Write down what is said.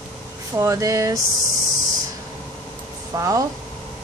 For this file.